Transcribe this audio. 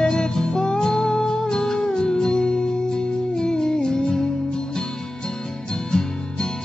Let it fall on me.